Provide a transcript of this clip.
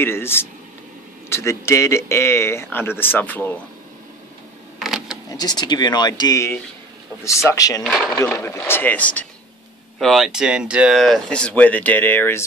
Meters to the dead air under the subfloor. And just to give you an idea of the suction, we'll do a little bit of a test. Alright, and this is where the dead air is.